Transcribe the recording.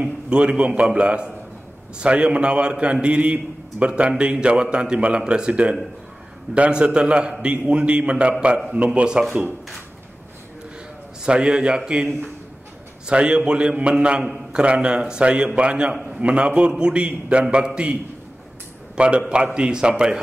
2014, saya menawarkan diri bertanding jawatan Timbalan Presiden dan setelah diundi mendapat nombor 1. Saya yakin saya boleh menang kerana saya banyak menabur budi dan bakti pada parti sampai.